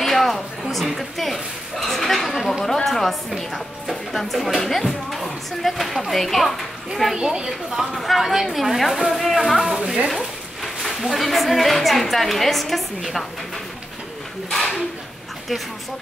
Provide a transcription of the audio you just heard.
드디어 고심 끝에 순댓국을 먹으러 들어왔습니다. 일단 저희는 순댓국밥 4개, 그리고 함흥냉면 하나, 그리고 모둠 순대 중짜리를 시켰습니다. 밖에서.